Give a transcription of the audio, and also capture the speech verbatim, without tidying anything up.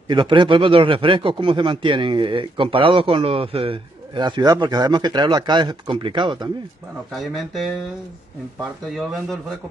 Y los precios, por ejemplo, de los refrescos, ¿cómo se mantienen? Eh, comparados con los eh, la ciudad, porque sabemos que traerlo acá es complicado también. Bueno, callemente, en parte yo vendo el fresco.